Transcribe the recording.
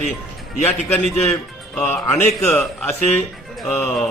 या ठिकाणी जे अनेक असे.